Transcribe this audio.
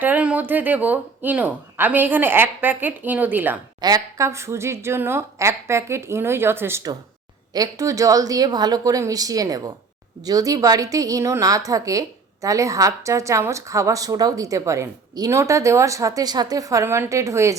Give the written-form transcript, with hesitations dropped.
ব্যাটারের মধ্যে দেব ইনো। আমি এখানে এক প্যাকেট ইনো দিলাম। 1 কাপ সুজির জন্য এক প্যাকেট ইনোই যথেষ্ট। একটু জল দিয়ে ভালো করে মিশিয়ে নেব। যদি বাড়িতে ইনো না থাকে, তাহলে হাফ চা চামচ খাবার সোডাও দিতে পারেন। ইনোটা দেওয়ার সাথে সাথে ফার্মেন্টেড হয়ে।